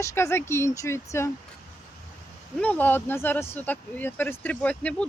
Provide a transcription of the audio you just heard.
Стежка закінчується. Ну ладно, зараз отак я перестрибувати не буду.